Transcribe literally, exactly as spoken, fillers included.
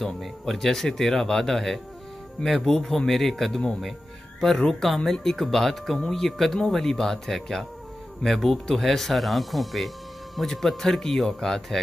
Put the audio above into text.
में। और जैसे तेरा वादा है महबूब हो मेरे कदमों में, पर रुक कामिल एक बात कहूँ, ये कदमों वाली बात है क्या? महबूब तो है सर आंखों पे, मुझ पत्थर की औकात है।